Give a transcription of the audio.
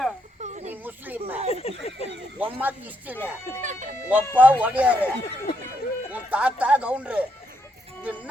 நீ முஸ்லீம், உம்மா கிறிஸ்டின், உப்பா ஒடியாரு, உன் தாத்தா கவுண்டரு. இது.